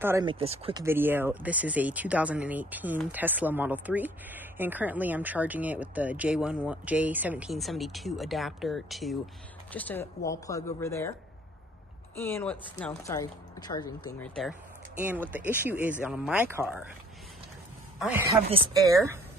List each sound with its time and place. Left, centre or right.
0.0 s speech: centre
0.8 s speech: centre
12.2 s speech: centre
17.9 s a man's voice: centre
18.3 s speech: centre